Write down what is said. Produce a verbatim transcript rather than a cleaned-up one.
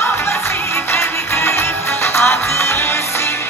बसी कर गई आग ऐसी।